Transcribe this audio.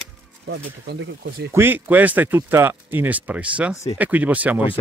Qui questa è tutta inespressa, sì. E quindi possiamo